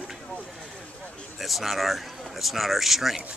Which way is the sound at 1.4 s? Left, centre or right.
Centre.